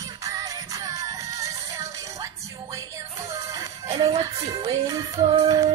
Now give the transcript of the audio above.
And what you waiting for?